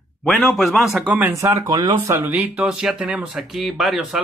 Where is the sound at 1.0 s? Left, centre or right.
Right.